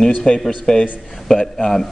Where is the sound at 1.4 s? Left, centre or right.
Centre.